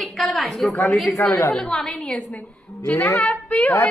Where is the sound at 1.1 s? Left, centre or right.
Left.